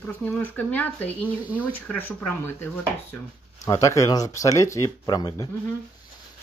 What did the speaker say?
Просто немножко мятая и не очень хорошо промытая. Вот и все. А так ее нужно посолить и промыть, да? Угу.